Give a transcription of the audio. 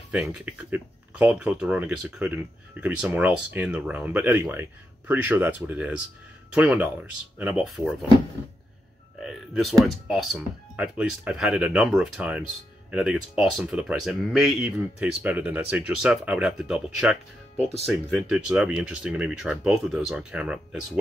Think it called Cote de Rhone. I guess it could, and it could be somewhere else in the Rhone. But anyway, pretty sure that's what it is. $21, and I bought four of them. This wine's awesome. At least I've had it a number of times, and I think it's awesome for the price. It may even taste better than that St. Joseph. I would have to double check. Both the same vintage, so that would be interesting to maybe try both of those on camera as well.